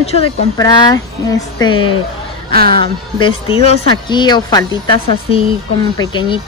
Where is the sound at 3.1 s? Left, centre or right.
Centre.